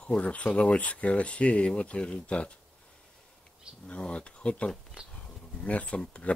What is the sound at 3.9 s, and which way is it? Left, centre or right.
Speech, left.